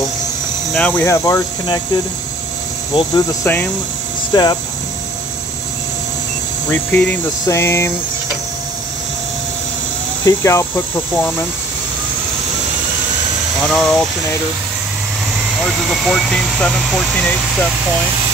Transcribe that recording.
Now we have ours connected. We'll do the same step, repeating the same peak output performance on our alternator. Ours is a 14.7, 14.8 set point.